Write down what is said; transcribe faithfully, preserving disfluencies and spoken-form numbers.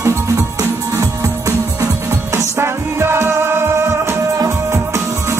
Stand up.